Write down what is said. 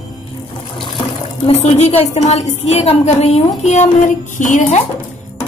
मैं सूजी का इस्तेमाल इसलिए कम कर रही हूँ कि यह हमारी खीर है।